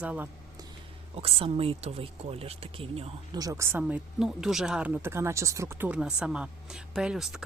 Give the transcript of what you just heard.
Оксамитовий колір такий в нього. Дуже оксамит. Ну, дуже гарно, така наче структурна сама пелюстка.